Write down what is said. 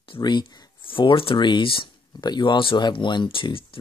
3, 4 threes, but you also have 1, 2,